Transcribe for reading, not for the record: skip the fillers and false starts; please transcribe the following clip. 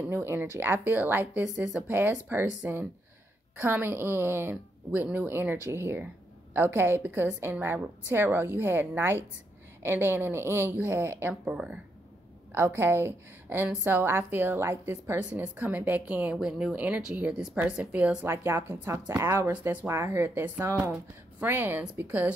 New energy. I feel like this is a past person coming in with new energy here. Okay, because in my tarot you had Knight, and then in the end you had Emperor. Okay, and so I feel like this person is coming back in with new energy here. This person feels like y'all can talk to hours. That's why I heard that song, Friends, because